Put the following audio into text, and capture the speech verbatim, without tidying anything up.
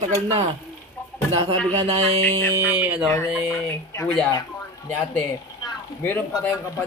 Tagal na. Nasabi nga na ni, ano, ni kuya, ni ate, meron pa tayong kapatid.